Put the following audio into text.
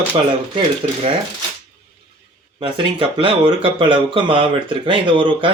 Cup அளவுக்கு எடுத்துருக்கிறேன். Measuring கப்பில் 1 கப் அளவுக்கு மாவு எடுத்துருக்கிறேன். இதை ஒரு